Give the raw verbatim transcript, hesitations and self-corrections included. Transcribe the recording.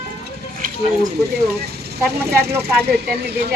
ते उरकू ते कर्मचारी लोक आले, त्यांनी दिले.